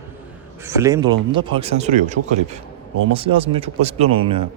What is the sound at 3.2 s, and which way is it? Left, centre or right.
Speech, centre.